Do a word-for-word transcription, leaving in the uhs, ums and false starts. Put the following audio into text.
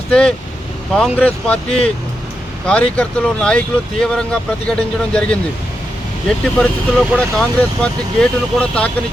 Congress party కార్యకర్తలు, నాయకులు తీవ్రంగా ప్రతిఘటించడం జరిగింది. ఎట్టి పరిస్థితుల్లో కూడా కాంగ్రెస్ పార్టీ గేటును కూడా తాకని.